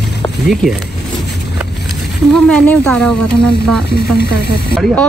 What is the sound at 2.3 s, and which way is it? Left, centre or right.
Speech, centre.